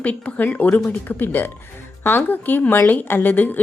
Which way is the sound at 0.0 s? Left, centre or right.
Left.